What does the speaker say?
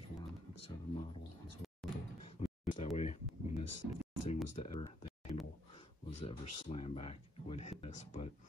One, so the model is that way when this thing was to ever, the handle was to ever slam back, it would hit this, but.